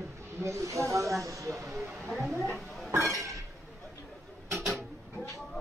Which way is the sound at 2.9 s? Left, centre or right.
Right.